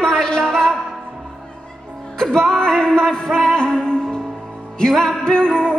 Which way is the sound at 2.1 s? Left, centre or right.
Left.